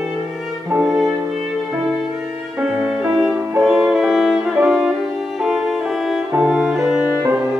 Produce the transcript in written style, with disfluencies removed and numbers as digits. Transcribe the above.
(no speech)